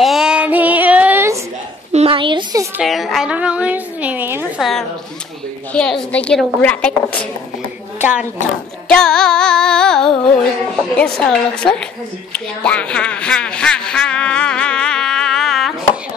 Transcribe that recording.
And here's my little sister. I don't know her name is. Here's the little rabbit. Dun dun dun. This is how it looks like. Ha ha ha ha ha.